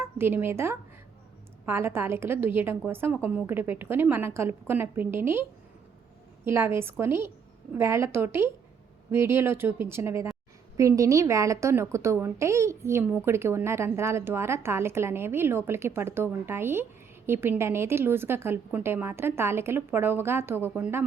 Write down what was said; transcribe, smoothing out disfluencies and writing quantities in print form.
దీని మీద పాల తాలికలు దుయ్యడం కోసం ఒక మూగిడి పెట్టుకొని మనం కలుపుకున్న పిండిని ఇలా వేసుకొని వేళ్లతోటి వీడియోలో చూపించిన విధంగా పిండిని వేళ్లతో నొక్కుతూ ఉంటే ఈ మూకుడికి ఉన్న రంధ్రాల ద్వారా తాలికలు అనేవి లోపలికి పడుతూ ఉంటాయి. ఈ పిండి అనేది లూజ్గా కలుపుకుంటే మాత్రం తాలికలు పొడవుగా తూగకుండా.